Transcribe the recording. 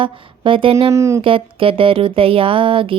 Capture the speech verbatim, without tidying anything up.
వదనం గద్గదహృదయా.